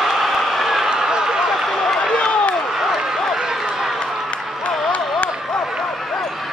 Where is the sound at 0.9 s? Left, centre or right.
Right.